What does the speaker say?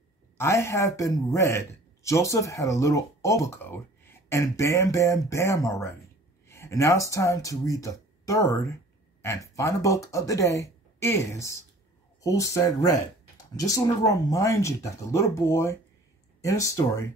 I have been read Joseph Had a Little Overcoat and Bam Bam Bam already. And now it's time to read the third and final book of the day is Who Said Red? I just want to remind you that the little boy in a story.